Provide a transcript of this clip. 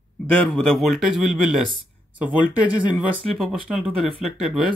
There the voltage will be less. So voltage is inversely proportional to the reflected waves.